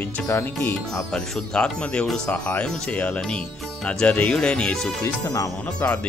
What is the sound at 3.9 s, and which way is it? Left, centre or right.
Music, centre.